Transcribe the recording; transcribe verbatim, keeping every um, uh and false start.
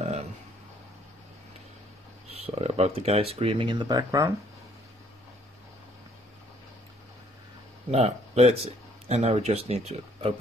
Um, sorry about the guy screaming in the background. Now, let's see. And now we just need to open.